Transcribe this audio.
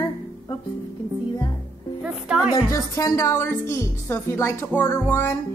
Oops, if you can see that. The star. And they're just $10 each. So if you'd like to order one,